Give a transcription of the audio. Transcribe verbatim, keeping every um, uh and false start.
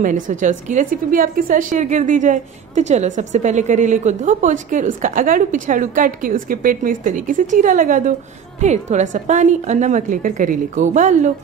मैंने सोचा उसकी रेसिपी भी आपके साथ शेयर कर दी जाए। तो चलो सबसे पहले करेले को धो पोंछ कर उसका अगाड़ू पिछाड़ू काट के उसके पेट में इस तरीके से चीरा लगा दो। फिर थोड़ा सा पानी और नमक लेकर करेले को उबाल लो।